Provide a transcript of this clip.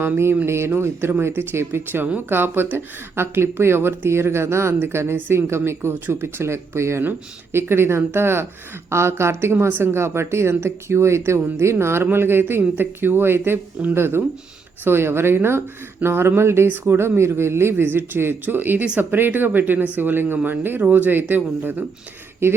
మేము నేను ఇద్దరం అయితే చేపించాము. కాకపోతే ఆ క్లిప్ ఎవరు తీయరు కదా, అందుకనేసి ఇంకా మీకు చూపించలేకపోయాను. ఇక్కడ ఇదంతా ఆ కార్తీక మాసం కాబట్టి ఇదంతా క్యూ అయితే ఉంది. నార్మల్గా అయితే ఇంత క్యూ అయితే ఉండదు. సో ఎవరైనా నార్మల్ డేస్ కూడా మీరు వెళ్ళి విజిట్ చేయొచ్చు. ఇది సపరేట్గా పెట్టిన శివలింగం అండి, రోజు అయితే ఉండదు. ఇది.